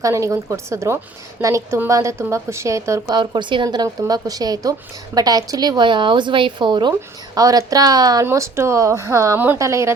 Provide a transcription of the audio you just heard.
ನನಗೊಂದು ಕೊಡಿಸಿದ್ರು. ನನಗೆ ತುಂಬ ಅಂದರೆ ತುಂಬ ಖುಷಿ ಆಯಿತು. ಅವ್ರು ಕೊಡಿಸಿದಂತೂ ನಂಗೆ ತುಂಬ ಖುಷಿ ಆಯಿತು. But actually house wife ಅವರು, ಅವ್ರ ಹತ್ರ ಆಲ್ಮೋಸ್ಟು ಅಮೌಂಟೆಲ್ಲ ಇರೋದು.